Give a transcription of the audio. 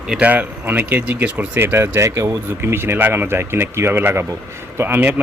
এটা অনেকে জিজ্ঞেস করছে এটা জ্যাক ও জুকি মেশিনে লাগানো যায় কিনা, কিভাবে লাগাবো। তো আমি আপনার